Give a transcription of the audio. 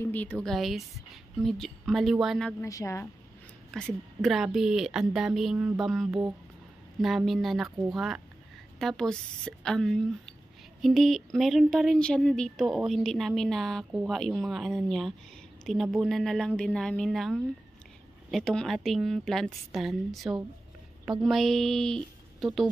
Dito guys, medyo maliwanag na siya kasi grabe ang daming bamboo namin na nakuha. Tapos hindi, meron pa rin siya dito o hindi namin nakuha yung mga ano niya. Tinabunan na lang din namin ng itong ating plant stand. So pag may tutubo.